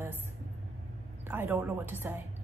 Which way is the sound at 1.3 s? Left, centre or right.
Centre.